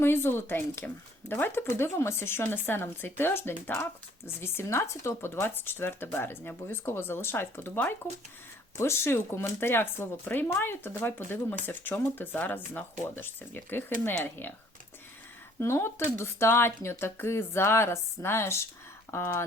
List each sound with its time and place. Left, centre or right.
0.0 s speech: left
15.5 s speech: left